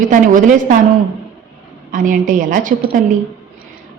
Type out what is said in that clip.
జీవితాన్ని వదిలేస్తాను అని అంటే ఎలా చెప్పు తల్లి?